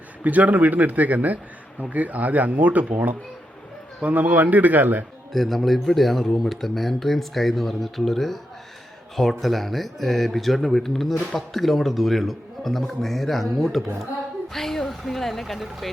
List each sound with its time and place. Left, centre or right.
0.2 s speech: right
5.3 s speech: centre
9.4 s speech: centre
14.5 s a sound: centre